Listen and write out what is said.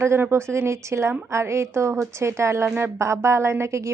জন্য প্রস্তুতি নিচ্ছিলাম। আর এই তো হচ্ছে এটা আলাইনার বাবা আলাইনাকে।